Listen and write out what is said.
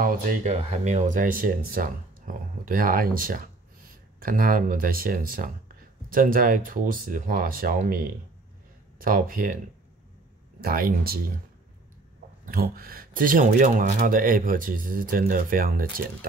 到这个还没有在线上，哦，我等一下按一下，看它有没有在线上。正在初始化小米照片打印机。哦，之前我用了它的 App，其实是真的非常的简单。